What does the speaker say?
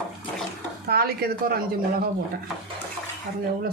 தாளிக்கிறதுக்கு ஒரு 5 மிளகா போட்டேன். பாருங்கள் எவ்வளோ.